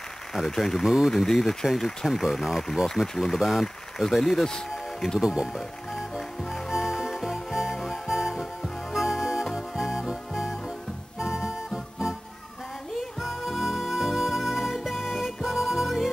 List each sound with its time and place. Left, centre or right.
0.6 s speech: centre
0.8 s speech: centre
1.1 s speech: centre
4.2 s speech: centre
5.2 s speech: centre
5.9 s music: centre
13.2 s music: centre